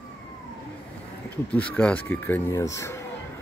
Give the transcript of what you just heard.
Тут и сказки конец.